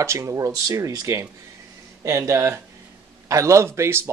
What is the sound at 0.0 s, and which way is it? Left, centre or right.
A man's voice, right.